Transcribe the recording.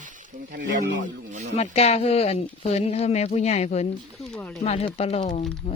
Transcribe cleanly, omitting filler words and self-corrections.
ถึงท่านเลี้ยงหน่อยลุงกันหน่อย มัดกาเฮออันเพิ่นเฮอแม่ผู้ใหญ่เพิ่น คือบ่เลย มัดเฮอปลาลอง